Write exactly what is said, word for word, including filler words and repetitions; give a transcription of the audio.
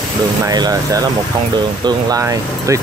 Đường này là sẽ là một con đường tương lai tuyệt.